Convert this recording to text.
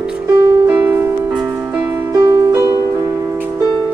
(no speech)